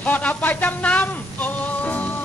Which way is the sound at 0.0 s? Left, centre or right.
Left.